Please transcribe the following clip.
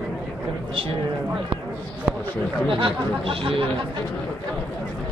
Короче.